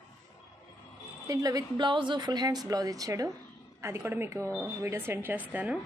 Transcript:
దీంట్లో with blouse, full hands blouse ఇచ్చాడు. అది కూడా మీకు వీడియో సెండ్ చేస్తాను.